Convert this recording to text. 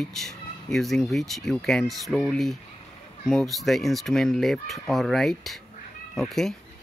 Using which you can slowly moves the instrument left or right. Okay.